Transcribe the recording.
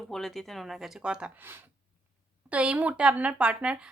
বলে দিতেন ওনার কাছে কথা। তো এই মুহূর্তে আপনার পার্টনার